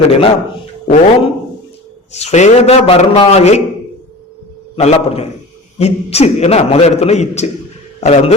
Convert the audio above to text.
கேட்டீங்கன்னா, ஓம் ஸ்வேத வர்ணாயை, நல்லா புரிஞ்சுங்க, இச்சு, ஏன்னா முதல் எடுத்தோன்னே இச்சு, அதை வந்து.